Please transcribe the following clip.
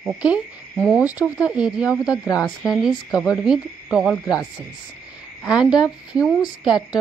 Okay, most of the area of the grassland is covered with tall grasses and a few scattered.